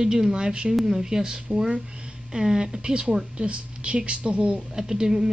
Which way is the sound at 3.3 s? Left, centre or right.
Right.